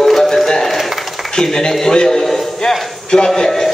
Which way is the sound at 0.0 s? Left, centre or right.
Centre.